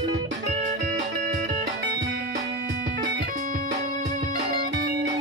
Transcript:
(no speech)